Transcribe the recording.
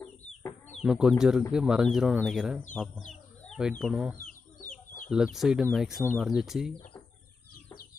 இன்னும் கொஞ்சம் இருக்குது, மறைஞ்சிரும்னு நினைக்கிறேன். பார்ப்போம், வெயிட் பண்ணுவோம். Left side maximum மறைஞ்சிச்சு.